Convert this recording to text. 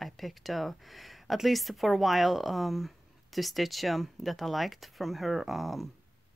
I picked, at least for a while, to stitch that I liked from her.